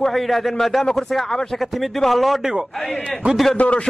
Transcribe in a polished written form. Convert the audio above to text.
Waxay yidhaahdeen maadaama kursigaa cabasha ka timid dib ha loo dhigo guddiga doorasho.